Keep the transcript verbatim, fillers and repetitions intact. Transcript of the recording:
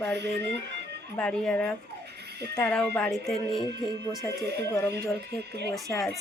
পারবে নি বাড়িওয়ালা, তারাও বাড়িতে নেই। এই বসে আছে, একটু গরম জল খেয়ে একটু বসে আছে।